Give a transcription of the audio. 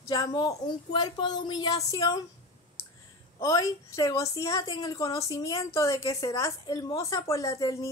Llamó un cuerpo de humillación. Hoy regocíjate en el conocimiento de que serás hermosa por la eternidad.